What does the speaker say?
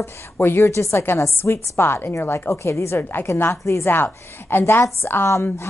Where you're just like on a sweet spot and you're like, okay, these are, I can knock these out. And that's how